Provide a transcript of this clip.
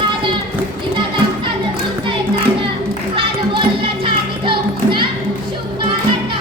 आलं, तिचा दाखतान सैतान, खान बोलला छाती ठोकून, शिवबाला.